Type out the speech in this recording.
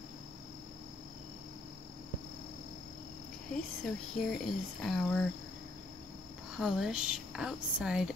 Okay, so here is our polish outside